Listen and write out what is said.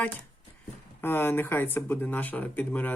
Нехай це буде наша підмережа.